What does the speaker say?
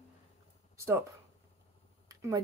Stop. My